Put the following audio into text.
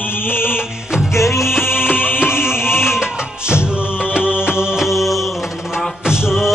جريء عطشان عطشان.